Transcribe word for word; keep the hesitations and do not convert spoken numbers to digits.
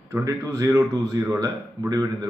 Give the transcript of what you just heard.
Twenty two zero two ஜீரோவில் முடிவடைந்த.